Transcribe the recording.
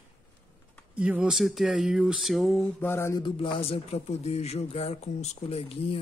E você ter aí o seu baralho do Blazar para poder jogar com os coleguinhas.